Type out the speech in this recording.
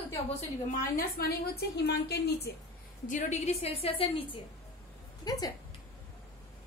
অতি অবশ্যই লিখবে। মাইনাস মানে হচ্ছে হিমাঙ্কের নিচে, 0 ডিগ্রি সেলসিয়াসের নিচে, ঠিক আছে?